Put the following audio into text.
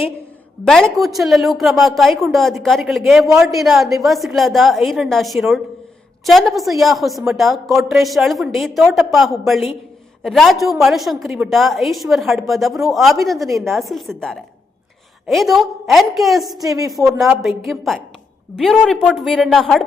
ಬೆಳಕು ಚೆಲ್ಲಲು ಕ್ರಮ ಕೈಗೊಂಡ ಅಧಿಕಾರಿಗಳಿಗೆ ವಾರ್ಡಿನ ನಿವಾಸಿಗಳಾದ ಈರಣ್ಣ ಶಿರೋಳ್, ಚನ್ನಬಸಯ್ಯ ಹೊಸಮಠ, ಕೊಟ್ರೇಶ್ ಅಳವಂಡಿ, ತೋಟಪ್ಪ ಹುಬ್ಬಳ್ಳಿ, ರಾಜು ಮಳಶಂಕರಿಮಠ, ಈಶ್ವರ್ ಹಡಪದ್ ಅವರು ಅಭಿನಂದನೆಯನ್ನ ಸಲ್ಲಿಸಿದ್ದಾರೆ. ಇದು NKS TV 4ನ big impact. Bureau report, Veeranna.